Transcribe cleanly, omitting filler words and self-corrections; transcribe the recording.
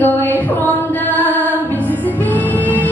Away from the Mississippi.